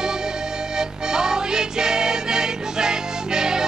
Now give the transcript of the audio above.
Pojedziemy grzecznie.